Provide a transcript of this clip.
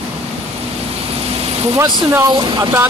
Who wants to know about